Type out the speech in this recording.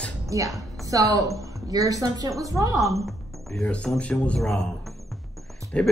Yeah. So your assumption was wrong. Your assumption was wrong.